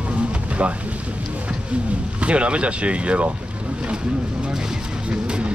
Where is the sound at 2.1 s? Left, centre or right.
Right.